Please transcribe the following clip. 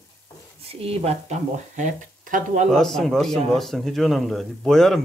İyi battı ama hep. Tadı vallahi battı Bassın bassın ya. Bassın, hiç önemli değil. Boyarım.